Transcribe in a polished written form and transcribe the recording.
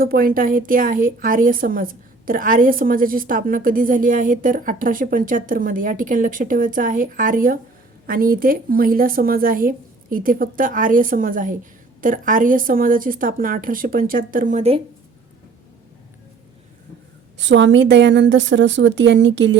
जो पॉईंट आहे ते आहे आर्य समाज. तर आर्य समाजाची स्थापना कधी झाली आहे? तर 1875मध्ये. या ठिकाणी लक्ष ठेवायचं आहे, आर्य आणि इथे महिला समाज आहे, इथे फक्त आर्य समाज आहे. तर आर्य समाजाची स्थापना 1875मध्ये स्वामी दयानंद सरस्वती यांनी केली.